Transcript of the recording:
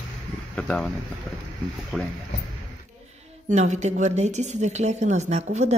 и предаване напред на поколенията. Новите гвардейци се заклеха на знакова.